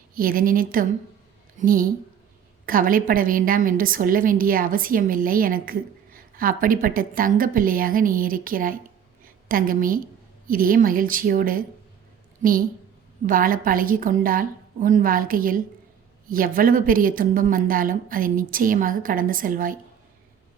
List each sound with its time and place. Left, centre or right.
0.1 s a woman's voice: right